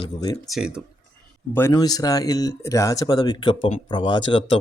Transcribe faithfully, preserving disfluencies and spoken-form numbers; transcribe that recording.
നൽകുകയും ചെയ്തു. ബനൂ ഇസ്രാഈൽ രാജപദവിക്കൊപ്പം പ്രവാചകത്വവും.